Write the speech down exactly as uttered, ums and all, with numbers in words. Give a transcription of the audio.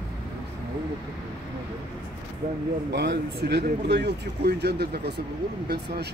Benim sınavı bile kırk şuna göre. Ben yarın Bana söyledim burada yok diyor koyun cenderde kasabı. Oğlum ben sana şey